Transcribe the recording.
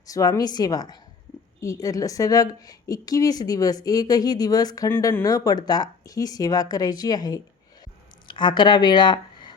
स्वामी सेवा सलग 21 दिवस एकही दिवस खंड न पडता ही सेवा करायची आहे. 11 वेळा.